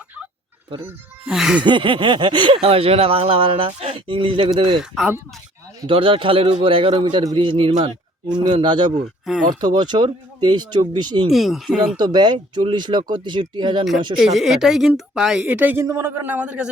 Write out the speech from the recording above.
পরে আমার শোনা বাংলা মানে না, ইংলিশ লিখতে হবে। দরজার খালের উপর 11 মিটার ব্রিজ নির্মাণ উন্নয়ন রাজাপুর। অর্থ বছর 23-24 ইং। ইং, হ্যাঁ। চূড়ান্ত ব্যয় 40,63,960 এই যে এটাই কিন্তু ভাই, এটাই কিন্তু মনে করেন আমাদের কাছে।